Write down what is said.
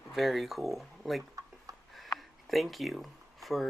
Very cool. Like, thank you for